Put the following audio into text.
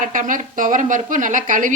அரை டம்ளர் துவரம் பருப்பு நல்லா கழுவி.